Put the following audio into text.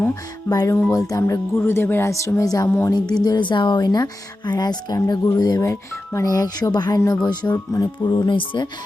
বাইরে বলতে আমরা গুরুদেবের আশ্রমে যাবো, অনেক দিন ধরে যাওয়া হয় না। আর আজকে আমরা গুরুদেবের মানে 152 বছর মানে পূরণ হয়েছে।